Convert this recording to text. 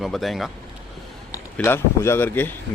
में बताएंगा। फिलहाल पूजा करके।